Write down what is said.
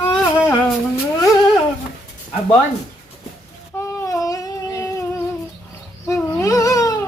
આ બંધ.